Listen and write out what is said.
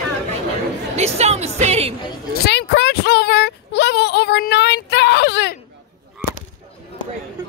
They sound the same. Same crunch over level over 9,000.